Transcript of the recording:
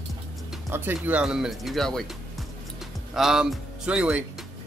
I'll take you out in a minute. You gotta wait. So anyway,